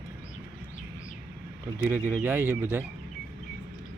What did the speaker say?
તો ધીરે ધીરે જાય છે બધા.